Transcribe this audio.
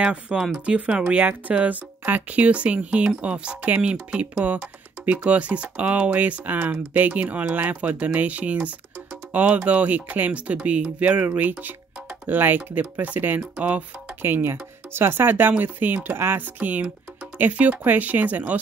From different reactors accusing him of scamming people because he's always begging online for donations, although he claims to be very rich like the president of Kenya. So I sat down with him to ask him a few questions and also.